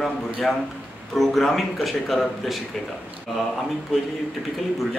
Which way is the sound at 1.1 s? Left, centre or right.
Centre.